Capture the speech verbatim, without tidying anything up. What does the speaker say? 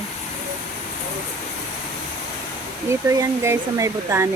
Dito yan guys sa may Botanic.